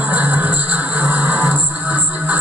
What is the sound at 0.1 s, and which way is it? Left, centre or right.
Music, centre.